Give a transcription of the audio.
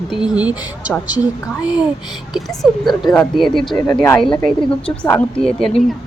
ती ही चाची, हे काय आहे? किती सुंदर जाते ती ट्रेन. आणि आईला काहीतरी गुपचूप सांगतीये ती आणि.